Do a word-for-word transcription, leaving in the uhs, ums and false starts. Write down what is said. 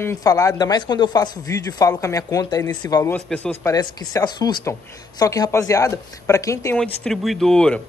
Me falar, ainda mais quando eu faço vídeo e falo que a minha conta é nesse valor, as pessoas parecem que se assustam. Só que, rapaziada, para quem tem uma distribuidora,